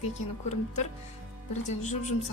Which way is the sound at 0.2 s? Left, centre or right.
Left.